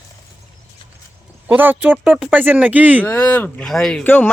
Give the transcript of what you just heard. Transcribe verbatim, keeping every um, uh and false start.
কোথাও চোট টোট পাইছেন নাকি? ভাই। কেউ।